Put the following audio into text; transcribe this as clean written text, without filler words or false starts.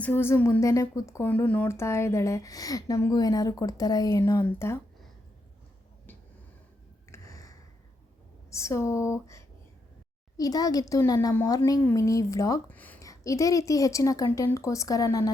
ಝೂಝು ಮುಂದೆನೇ ಕೂತ್ಕೊಂಡು ನೋಡ್ತಾ ಇದ್ದಾಳೆ, ನಮಗೂ ಏನಾದ್ರು ಕೊಡ್ತಾರಾ ಏನೋ ಅಂತ. ಸೊ ಇದಾಗಿತ್ತು ನನ್ನ morning mini vlog. ಇದೇ ರೀತಿ ಹೆಚ್ಚಿನ ಕಂಟೆಂಟ್ಗೋಸ್ಕರ ನನ್ನ